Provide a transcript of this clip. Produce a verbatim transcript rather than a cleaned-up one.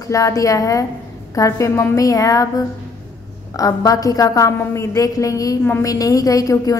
खिला दिया है। घर पे मम्मी है, अब अब बाकी का काम मम्मी देख लेंगी। मम्मी नहीं गई क्योंकि।